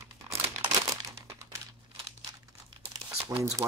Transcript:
Explains why